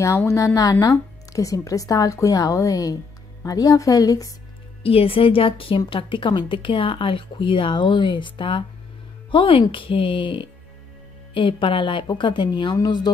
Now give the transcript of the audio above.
Una nana que siempre estaba al cuidado de María Félix, y es ella quien prácticamente queda al cuidado de esta joven que para la época tenía unos